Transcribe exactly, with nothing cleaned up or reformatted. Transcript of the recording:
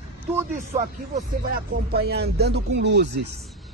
Tudo isso aqui você vai acompanhar andando com luzes.